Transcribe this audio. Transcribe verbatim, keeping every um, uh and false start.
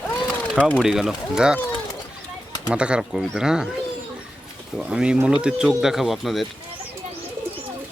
সব উড়ে গেল, যা মাথা খারাপ করবি তোর। হ্যাঁ, তো আমি মূলত চোখ দেখাবো আপনাদের।